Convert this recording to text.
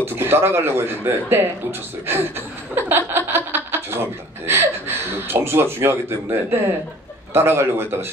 듣고 따라가려고 했는데 네. 놓쳤어요. 죄송합니다. 예. 점수가 중요하기 때문에 네. 따라가려고 했다가.